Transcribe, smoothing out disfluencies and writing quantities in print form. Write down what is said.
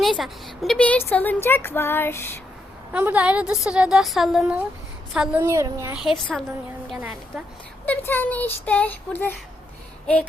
Neyse, burada bir salıncak var. Ben burada arada sırada sallanıyorum yani. Hep sallanıyorum genellikle. Burada bir tane işte burada.